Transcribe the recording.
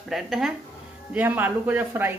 Bread है। ये हम आलू को जब फ्राई।